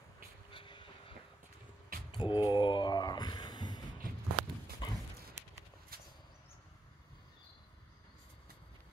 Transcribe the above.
Og.